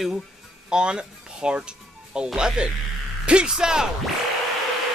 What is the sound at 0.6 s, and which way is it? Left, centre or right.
Speech, centre.